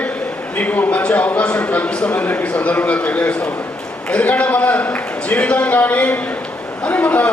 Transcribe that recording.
మీకు మంచి అవకాశం కల్పిస్తామని చెప్పి సందర్భంగా తెలియజేస్తాం. ఎందుకంటే మన జీవితం కానీ మరి మన.